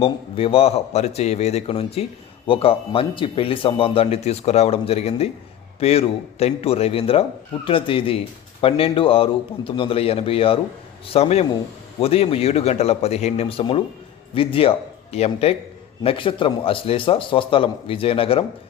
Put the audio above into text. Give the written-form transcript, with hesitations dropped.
వివాహ పరిచయ వేదిక నుంచి ఒక మంచి పెళ్లి సంబంధాన్ని తీసుకురావడం జరిగింది. పేరు తెంటు రవీంద్ర, పుట్టిన తేదీ 12-6-1986, సమయము ఉదయం 7:15, విద్య ఎంటెక్, నక్షత్రము అశ్లేష, స్వస్థలం విజయనగరం.